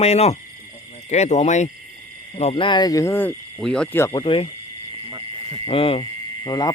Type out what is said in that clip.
ใหม่เนาะ แก้ตั๋วใหม่ รอบหน้าจะหื้ออุ๋ยเอาเจือกมาตวย เออ เรารับ